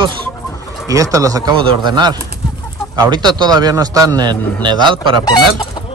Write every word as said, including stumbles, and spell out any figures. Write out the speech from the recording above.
Y estas las acabo de ordenar. Ahorita todavía no están en edad para poner.